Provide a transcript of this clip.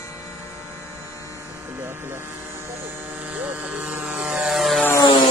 Keluar, keluar.